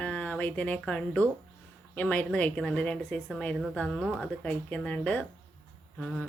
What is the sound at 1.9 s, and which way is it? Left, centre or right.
Speech, left.